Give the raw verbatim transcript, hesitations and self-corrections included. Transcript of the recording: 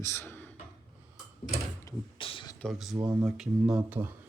Тут так звана кімната.